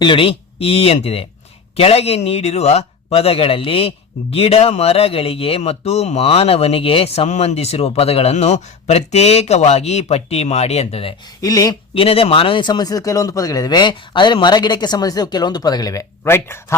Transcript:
ಇಲ್ಲಿ ನೋಡಿ, ಈ ಅಂತಿದೆ. ಕೆಳಗೆ ನೀಡಿರುವ ಪದಗಳಲ್ಲಿ ಗಿಡ ಮರಗಳಿಗೆ ಮತ್ತು ಮಾನವನಿಗೆ ಸಂಬಂಧಿಸಿರುವ ಪದಗಳನ್ನು ಪ್ರತ್ಯೇಕವಾಗಿ ಪಟ್ಟಿ ಮಾಡಿ ಅಂತದೆ. ಇಲ್ಲಿ ಏನಿದೆ? ಮಾನವನಿಗೆ ಸಂಬಂಧಿಸಿದ ಕೆಲವೊಂದು ಪದಗಳಿವೆ, ಆದರೆ ಮರ ಗಿಡಕ್ಕೆ ಸಂಬಂಧಿಸಿದ ಕೆಲವೊಂದು ಪದಗಳಿವೆ, ರೈಟ್?